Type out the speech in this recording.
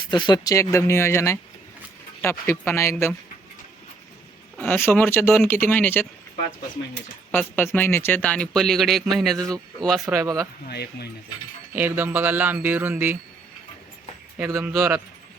तर स्वच्छ एकदम नियोजन आहे, टापटीपणा एकदम. समोरच्या दोन किती महिन्याच्या आहेत? 5-5 महिन्याच्या. 5-5 महिन्याचे आहेत आणि पलीकडे एक महिन्याचं वासरू आहे बघा. हा, एक महिन्याचा आहे. एकदम बघा, लांबी रुंदी एकदम जोरात.